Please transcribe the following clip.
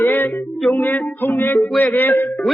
တယ်၊ ကျုံတယ်၊ ထုံတယ်၊ ကွဲတယ်၊ ဝ